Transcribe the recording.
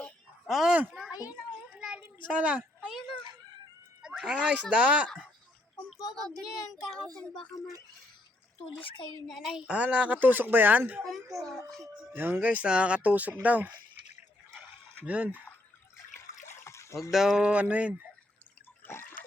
Ah, Ayun na, oh, lalim. Sana. Ayun na. Ah, isda. Umpo, wag niyo yan kakatin, baka matulis kayo nanay. Ah, nakakatusok ba yan? Umpo. Yan guys, nakakatusok daw. Yan. Huwag daw ano yun.